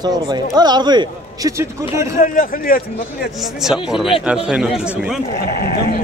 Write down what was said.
46 العربي شد شد كل. لا لا، خليها تما، خليها تما. 46 2300.